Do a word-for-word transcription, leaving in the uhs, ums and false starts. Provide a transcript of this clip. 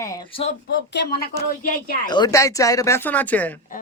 সব পক্ষে মনে করো ওইটাই চাই। ওইটাই চাই। এটা বেসন আছে।